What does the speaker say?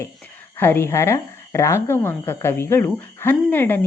ಹರಿಹರ ರಾಘವಾಂಕ ಕವಿಗಳು 12ನೇ.